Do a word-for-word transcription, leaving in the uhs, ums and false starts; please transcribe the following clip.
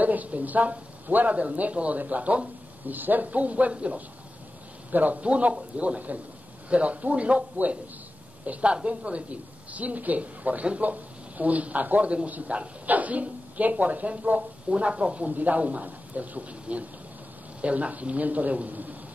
Puedes pensar fuera del método de Platón y ser tú un buen filósofo. Pero tú no, digo un ejemplo, pero tú no puedes estar dentro de ti sin que, por ejemplo, un acorde musical, sin que, por ejemplo, una profundidad humana, el sufrimiento, el nacimiento de un niño.